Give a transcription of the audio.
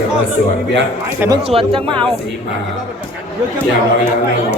มาสวดยักษ์ ให้เพิ่นสวดจังมาเอา สีมา เรียบร้อยแล้วแล้วเรา